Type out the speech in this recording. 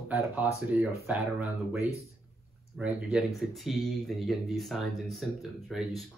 Adiposity or fat around the waist, right? You're getting fatigued and you're getting these signs and symptoms, right? You